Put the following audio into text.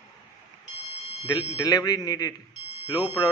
Delivery needed. Low.